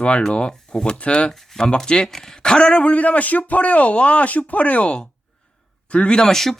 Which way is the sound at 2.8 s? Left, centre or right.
Left.